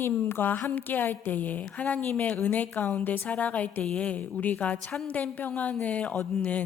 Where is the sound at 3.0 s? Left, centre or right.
Left.